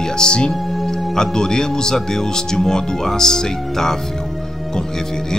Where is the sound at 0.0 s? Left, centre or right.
Centre.